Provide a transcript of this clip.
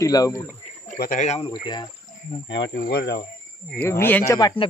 लाव मग. तू आता हे जाऊ नको त्या ह्या वाटेने वर जावा. हे मी ह्यांच्या पाटणं.